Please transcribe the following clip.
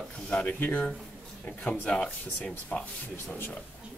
Comes out of here and comes out at the same spot. They just don't show it.